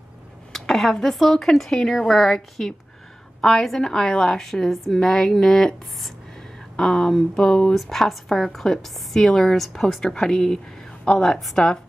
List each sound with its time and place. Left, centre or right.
0.5 s a woman's voice: centre
4.5 s a woman's voice: centre
5.0 s a woman's voice: centre
6.8 s a woman's voice: centre
7.7 s a woman's voice: centre
11.2 s a woman's voice: centre
11.5 s a woman's voice: centre